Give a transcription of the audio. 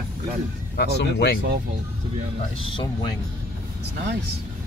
That's some wing. Awful, to be honest. That is some wing. It's nice.